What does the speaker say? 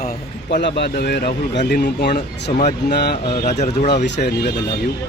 રૂપાલા બાદ હવે રાહુલ ગાંધીનું પણ સમાજના રાજા રજવાડા વિશે નિવેદન આવ્યું.